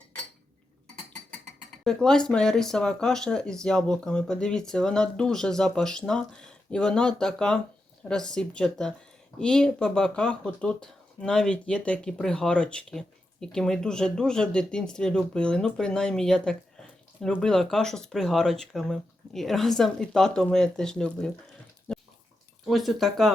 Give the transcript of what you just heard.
Пеклась моя рисова каша із яблуками. Подивіться, вона дуже запашна і вона така розсипчата. І по боках отут навіть є такі пригарочки, які ми дуже-дуже в дитинстві любили. Ну, принаймні, я так любила кашу з пригарочками. І разом і тато мене теж любив. Ось така.